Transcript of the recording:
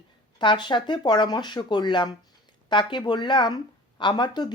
তার সাথে পরামর্শ করলাম। তাকে বললাম, আমার তো।